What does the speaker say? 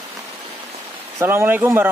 Assalamualaikum.